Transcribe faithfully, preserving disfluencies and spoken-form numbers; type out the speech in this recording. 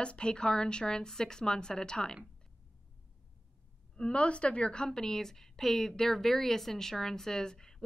Pay car insurance six months at a time. Most of your companies pay their various insurances.